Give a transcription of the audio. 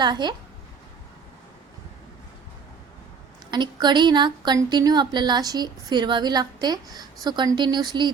आहे. आणि कढी ना कंटिन्यू आपल्याला अशी फिरवावी लागते. So continuously.